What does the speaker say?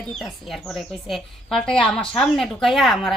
দিতাছি। এরপরে কইছে পাল্টাইয়া আমার সামনে ঢুকাইয়া আমার।